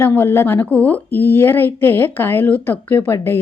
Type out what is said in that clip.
వల్ల మనకు ఈ ఇయర్ అయితే కాయలు తక్కువే పడ్డాయి.